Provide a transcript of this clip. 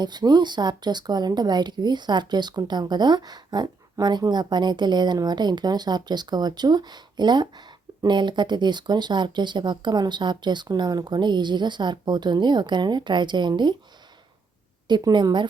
నైఫ్స్ని sharp చేసుకోవాలంటే బయటికి sharp చేసుకుంటాం కదా, మనకి ఇంకా పని అయితే లేదనమాట. ఇంట్లోనే షార్ప్ చేసుకోవచ్చు. ఇలా నేల కత్తి తీసుకొని షార్ప్ చేసే పక్క మనం షార్ప్ చేసుకున్నాం అనుకోండి, ఈజీగా షార్ప్ అవుతుంది. ఓకేనండి, ట్రై చేయండి. Tip number